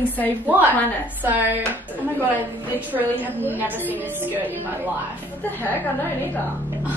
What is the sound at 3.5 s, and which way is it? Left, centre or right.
Speech, right.